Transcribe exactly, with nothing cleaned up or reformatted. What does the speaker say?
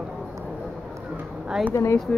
Ahí tenéis.